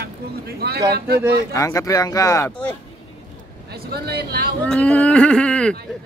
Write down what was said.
Ganti deh. Angkat, Ri, angkat. Lain lauk.